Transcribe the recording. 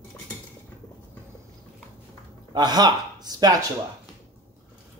Aha! Spatula.